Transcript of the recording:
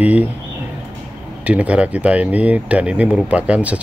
Di negara kita ini, dan ini merupakan.